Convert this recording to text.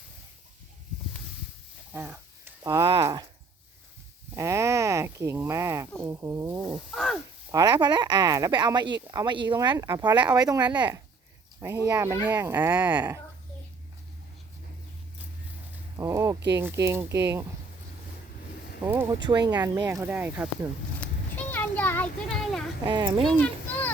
พอเก่งมาก โอ้โห พอแล้วพอแล้วแล้วไปเอามาอีก เอามาอีกตรงนั้น พอแล้วเอาไว้ตรงนั้นแหละ ไว้ให้หญ้ามันแห้ง โอ้เก่งเก่งเก่งโอ้เขาช่วยงานแม่เขาได้ครับหนึ่ง ช่วยงานยายก็ได้นะ ไม่ต้อง งานก็